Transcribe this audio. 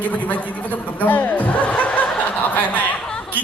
กินไปกินไปกินไปกิน โอเค